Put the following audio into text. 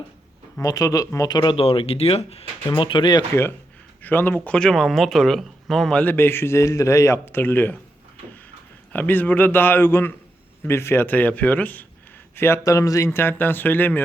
Motora doğru gidiyor ve motoru yakıyor. Şu anda bu kocaman motoru normalde 550 liraya yaptırılıyor. Biz burada daha uygun bir fiyata yapıyoruz. Fiyatlarımızı internetten söylemiyoruz.